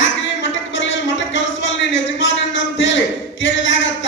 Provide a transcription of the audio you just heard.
ಯಾಕೆ ನೀ ಮಠಕ್ಕೆ ಬರ್ಲಿಲ್ಲ, ಮಠಕ್ಕೆ ಕಳಿಸುವಲ್ಲ ನೀನ್ ಯಜಮಾನನ್ನ ಅಂತ ಹೇಳಿ ಕೇಳಿದಾಗ.